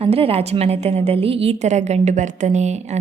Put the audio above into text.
ಅಂದರೆ ರಾಜಮನೆತನದಲ್ಲಿ ಈ ಥರ ಗಂಡು ಬರ್ತಾನೆ.